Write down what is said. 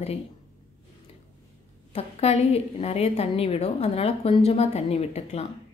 தக்காளி நிறைய தண்ணி விடும், அதனால் கொஞ்சமாக தண்ணி விட்டுக்கலாம்.